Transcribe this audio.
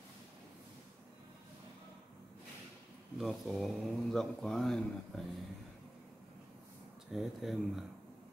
Do cổ rộng quá nên là phải chế thêm mà.